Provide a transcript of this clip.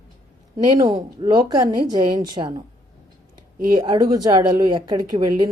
నేను లోకాన్ని జయించాను. ఈ అడుగుజాడలు ఎక్కడికి వెళ్ళినా.